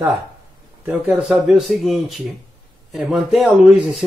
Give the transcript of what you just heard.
Tá. Então eu quero saber o seguinte, mantém a luz em cima.